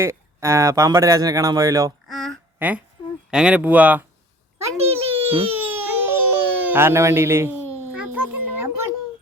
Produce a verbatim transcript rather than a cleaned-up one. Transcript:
ആ, പാമ്പാടി രാജനെ കാണാൻ പോയല്ലോ. ഏ, എങ്ങനെ പോവാ? ആരുടെ വണ്ടിയില്?